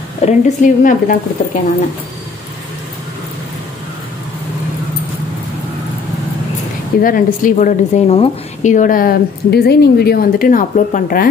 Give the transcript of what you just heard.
ரெண்டு ஸ்லீவுமே அப்படி தான் கொடுத்துருக்கேன் நான். இதுதான் ரெண்டு ஸ்லீவோட டிசைனும். இதோட டிசைனிங் வீடியோ வந்துட்டு நான் அப்லோட் பண்ணுறேன்.